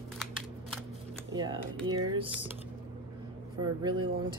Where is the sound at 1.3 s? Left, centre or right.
Centre.